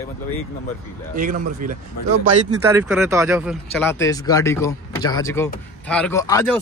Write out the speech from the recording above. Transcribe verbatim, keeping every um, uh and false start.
मतलब एक number feel है। एक नंबर फील है। तो भाई इतनी तारीफ कर रहे तो आ जाओ फिर चलाते इस गाड़ी को, जहाज को, थार को, आ जाओ।